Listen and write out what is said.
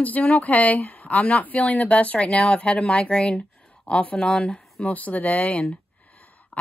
It's doing okay. I'm not feeling the best right now. I've had a migraine off and on most of the day, and